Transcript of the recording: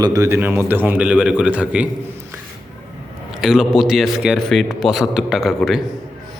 2 দিনের মধ্যে home delivery করে থাকি। এগুলো প্রতি স্কোয়ার ফিট 75 টাকা করে।